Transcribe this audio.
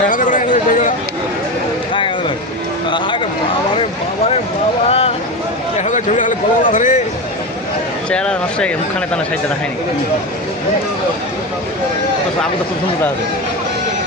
আরে বাবা রে বাবা রে বাবা, এখন ছবি খালি গলা ধরে। চেহারা নষ্ট হয়ে গেছে, মুখখানে টানা সাইডটা দেখায়নি। অথচ আবু তো খুব সুন্দর আছে।